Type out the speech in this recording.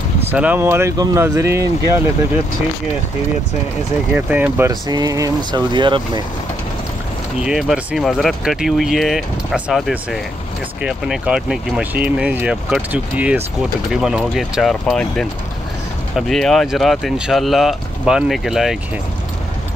अस्सलामुअलैकुम नाज़रीन, क्या हाल है? तबीयत ठीक है, खैरियत से? इसे कहते हैं बरसीम सऊदी अरब में। ये बरसीम हज़रत कटी हुई है असादे से, इसके अपने काटने की मशीन है, ये अब कट चुकी है। इसको तकरीबन हो गए 4-5 दिन। अब ये आज रात इंशाअल्लाह बांधने के लायक है।